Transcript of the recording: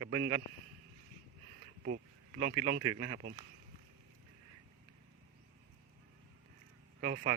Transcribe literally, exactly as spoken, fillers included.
กับเบิ่งกัน ปลูกลองผิดลองถูกนะครับผม ก็ฝาก